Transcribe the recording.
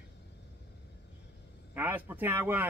Now let's pretend I want